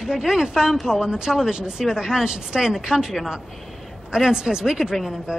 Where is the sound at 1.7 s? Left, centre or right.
Centre.